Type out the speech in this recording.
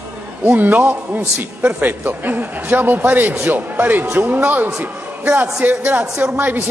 Un no, un sì, perfetto. Diciamo un pareggio, pareggio, un no e un sì. Grazie, grazie, ormai vi siete.